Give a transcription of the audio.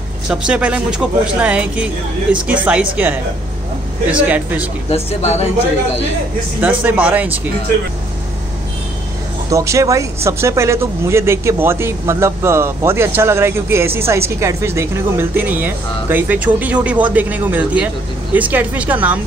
सबसे पहले मुझको पूछना है कि इसकी साइज़ क्या है इस कैटफिश की? 10 से 12 इंच रहेगा ये। 10 से 12 इंच की। तो अक्षय भाई, सबसे पहले तो मुझे देख के बहुत ही अच्छा लग रहा है क्योंकि ऐसी साइज़ की कैटफिश देखने को मिलती नहीं है। हाँ। कहीं पे छोटी छोटी बहुत देखने को मिलती है। इस कैटफिश का नाम